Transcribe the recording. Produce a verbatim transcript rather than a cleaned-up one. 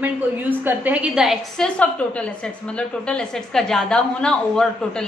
को यूज करते हैं कि the excess of total assets, मतलब टोटल एसेट्स का ज्यादा होना ओवर टोटल।